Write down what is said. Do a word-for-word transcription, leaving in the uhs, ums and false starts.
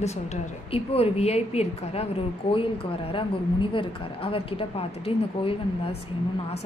சொல்கிறாரு. இப்போ ஒரு விஐபி இருக்கார். அவர் ஒரு கோயிலுக்கு வராரு. அங்கே ஒரு முனிவர் இருக்கார். அவர்கிட்ட பார்த்துட்டு இந்த கோயிலுக்கு நான் ஏதாவது செய்யணும்னு ஆசை.